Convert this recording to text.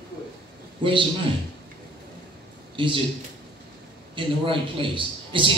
Where's your mind? Is it in the right place? And see,